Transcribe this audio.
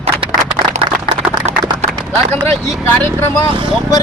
ಯಾಕಂದ್ರೆ ಈ ಕಾರ್ಯಕ್ರಮ ಒಬ್ಬರಿಗೆ.